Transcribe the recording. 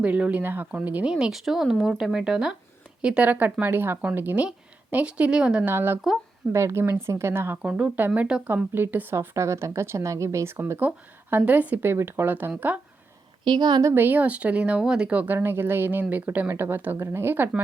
ಬೆಳ್ಳುಳ್ಳಿನ ಹಾಕ್ಕೊಂಡಿದ್ದೀನಿ. ನೆಕ್ಸ್ಟು ಒಂದು 3 ಟೊಮೆಟೊನ ಈ ಥರ ಕಟ್ ಮಾಡಿ ಹಾಕ್ಕೊಂಡಿದ್ದೀನಿ. ನೆಕ್ಸ್ಟ್ ಇಲ್ಲಿ ಒಂದು 4 ಬ್ಯಾಡಗಿ ಮೆಣಸಿನ್ಕಾಯಿನ ಹಾಕ್ಕೊಂಡು tomato complete soft ಆಗೋ ತನಕ ಚೆನ್ನಾಗಿ ಬೇಯಿಸ್ಕೊಬೇಕು, ಅಂದರೆ ಸಿಪ್ಪೆ ಬಿಟ್ಕೊಳ್ಳೋ ತನಕ. ಈಗ ಅದು ಬೇಯೋ ಅಷ್ಟರಲ್ಲಿ ನಾವು ಅದಕ್ಕೆ ಒಗ್ಗರಣೆಗೆಲ್ಲ ಏನೇನು ಬೇಕು ಟೊಮೆಟೊ ಬಾತ್ ಒಗ್ಗರಣೆಗೆ ಕಟ್ ಮಾಡಿ.